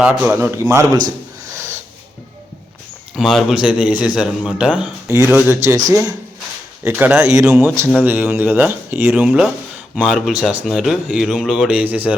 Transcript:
రాట్ల నోటికి మార్బుల్స్ అయితే వేసేసారనమాట. ఈరోజు వచ్చేసి ఇక్కడ ఈ రూము చిన్నది ఉంది కదా, ఈ రూమ్లో మార్బుల్స్ వేస్తున్నారు. ఈ రూమ్లో కూడా వేసేసారు.